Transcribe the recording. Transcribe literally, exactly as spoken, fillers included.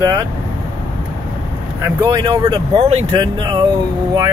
That. I'm going over to Burlington, uh, Wyoming.